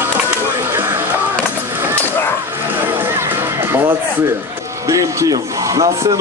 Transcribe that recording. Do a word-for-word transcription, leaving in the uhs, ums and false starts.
Молодцы. Dream Team. На сцену.